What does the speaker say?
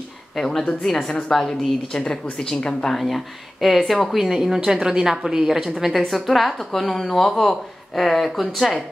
Una dozzina, se non sbaglio, di centri acustici in Campania. Siamo qui in un centro di Napoli recentemente ristrutturato con un nuovo concetto.